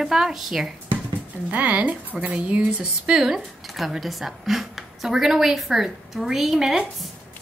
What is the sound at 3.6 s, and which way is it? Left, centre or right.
A woman's voice, centre.